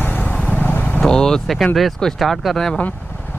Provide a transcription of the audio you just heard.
तो second race को start कर रहे हैं अब हम।